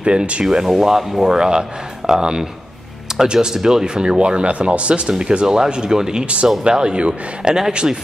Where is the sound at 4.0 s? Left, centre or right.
Right.